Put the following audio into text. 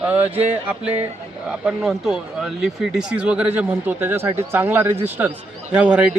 जे आपले आपण म्हणतो लिफी डिसीज वगैरे जे म्हणतो, त्याच्यासाठी चांगला रेजिस्टन्स ह्या व्हरायटी.